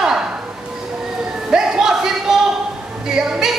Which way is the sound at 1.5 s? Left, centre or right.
Centre.